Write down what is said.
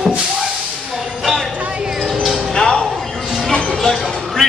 Now you look like a real.